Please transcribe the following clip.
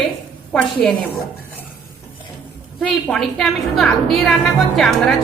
কষিয়ে নেব। তো এই পনিরটা আমি শুধু আলু দিয়ে রান্না করছি, আপনারা।